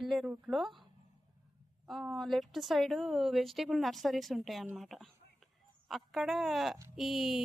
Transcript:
వెళ్ళే రూట్లో left side vegetable nurseries ఉంటాయి అన్నమాట. అక్కడ ఈ.